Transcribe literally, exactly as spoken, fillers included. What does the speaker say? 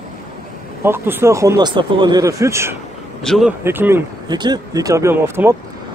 Ак түстө Honda Stepwgn R F үч, жылы эки миң эки, эки объем, автомат.